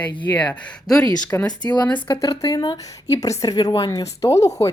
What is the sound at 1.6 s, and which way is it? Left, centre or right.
Speech, left.